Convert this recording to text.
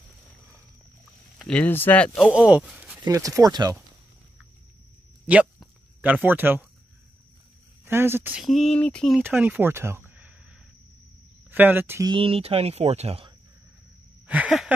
Is that... Oh, I think that's a four toe. Yep, got a four toe. That is a teeny, teeny, tiny four toe. Found a teeny, tiny four toe.